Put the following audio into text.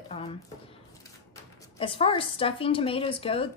As far as stuffing tomatoes go,